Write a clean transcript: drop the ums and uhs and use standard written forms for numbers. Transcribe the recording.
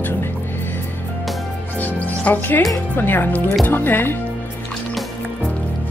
Retounen. Ok, kounye a nou retounen.